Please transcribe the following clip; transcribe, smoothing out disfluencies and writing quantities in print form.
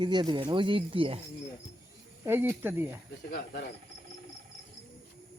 দিয়ে দিবেন, ওই যে ইট দিয়ে, এই যে ইটটা দিয়ে। দাঁড়ান।